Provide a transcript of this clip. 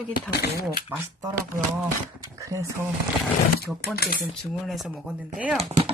쫄깃하고 맛있더라고요. 그래서 몇 번째 좀 주문을 해서 먹었는데요.